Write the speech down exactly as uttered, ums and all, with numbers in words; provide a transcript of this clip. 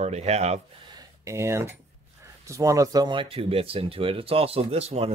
Already have, and just want to throw my two bits into it. It's also, this one.